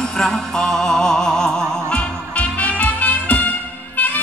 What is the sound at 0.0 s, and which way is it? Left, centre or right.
Music, centre.